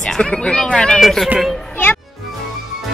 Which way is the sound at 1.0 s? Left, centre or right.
Centre.